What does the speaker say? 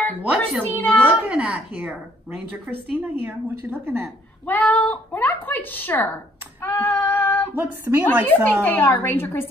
What you looking at here? Ranger Christina here. What you looking at? Well, we're not quite sure. Looks to me like what do you think they are, Ranger Christina?